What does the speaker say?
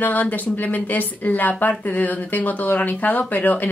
Antes simplemente es la parte de donde tengo todo organizado, pero en